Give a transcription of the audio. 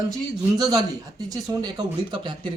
झुंज झाली. हत्तीची सोंड एका उडीत कापली. हत्ती.